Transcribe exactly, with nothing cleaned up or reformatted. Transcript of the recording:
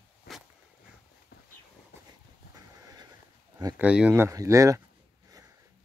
Acá hay una hilera.